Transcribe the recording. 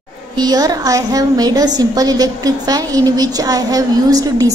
Here I have made a simple electric fan in which I have used